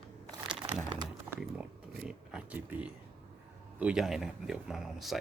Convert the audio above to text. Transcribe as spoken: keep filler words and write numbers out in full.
นะรีโมทตัวนี้ อาร์ จี บี ตัวใหญ่นะครับ เดี๋ยวมาลองใส่